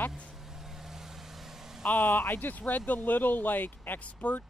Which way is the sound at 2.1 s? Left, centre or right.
Left.